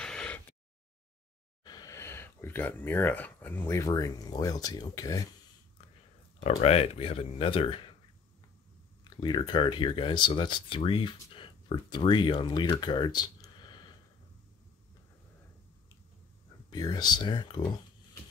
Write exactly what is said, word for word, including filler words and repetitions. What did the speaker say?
We've got Mira, Unwavering Loyalty. Okay. All right, we have another leader card here, guys. So that's three for three on leader cards. Beerus there, cool.